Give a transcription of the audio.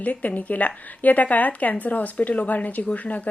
उल्लेख त्यांनी केला. येत्या काळात कॅन्सर हॉस्पिटल उभारण्याची घोषणा.